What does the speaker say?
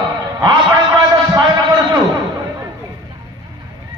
ଆପଣଙ୍କ ପାଦ ସ୍ମରଣ କରୁଛୁ।